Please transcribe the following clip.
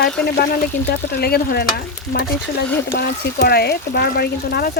Fry প্যানে বানালে কিন্তু এতটা লেগে ধরে না, মাটির চুলায় যেহেতু বানাচ্ছি কড়াইয়ে, তো বারবারই কিন্তু নাড়াচাড়া।